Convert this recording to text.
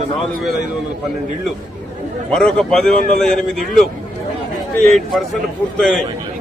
4512 ఇళ్లు, మరొక 1008 ఇళ్లు 58% పూర్తయినాయి.